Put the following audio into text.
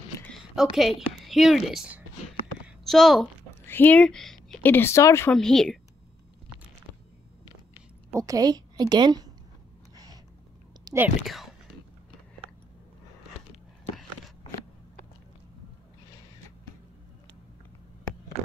Okay, here it is. So here it starts from here. Okay, again. There we go.